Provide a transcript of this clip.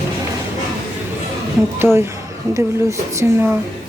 Той, дивлюсь, ціна.